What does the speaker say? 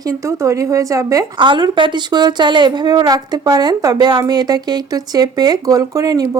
কিন্তু তৈরি হয়ে যাবে। আলুর প্যাটিসগুলো চাইলে এভাবেও রাখতে পারেন, তবে আমি এটাকে একটু চেপে গোল করে নিব।